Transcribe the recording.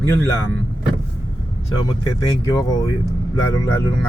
Yun lang. So magte-thank you ako, lalong-lalo nga.